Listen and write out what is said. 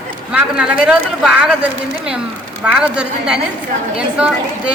మాకు 40 రోజులు బాగా జరిగింది. మేము బాగా జరిగిందని ఎంతో.